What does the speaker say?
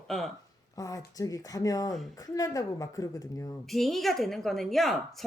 아 저기 가면 큰일 난다고 막 그러거든요. 빙의가 되는 거는요.